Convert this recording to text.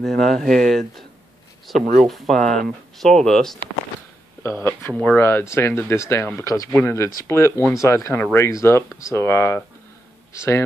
Then I had some real fine sawdust from where I had sanded this down, because when it had split, one side kind of raised up, so I sanded.